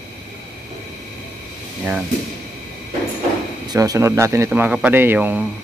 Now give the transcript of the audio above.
Yan. Susunod natin ito mga kapade, yung